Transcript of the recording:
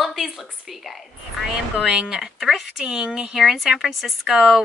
All of these looks for you guys. I am going thrifting here in San Francisco.